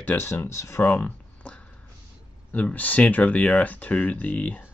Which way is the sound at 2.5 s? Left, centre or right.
Left.